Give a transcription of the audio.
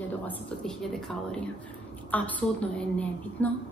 1800, 2000 kalorija. Apsolutno je nebitno.